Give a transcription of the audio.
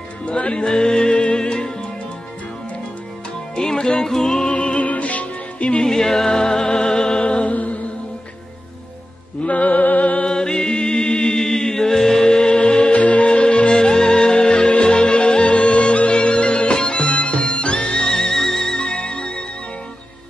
Նարինե, իմ քնքուշ, իմ միակ Նարինե։